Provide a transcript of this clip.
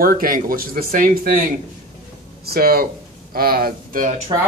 Work angle, which is the same thing. So the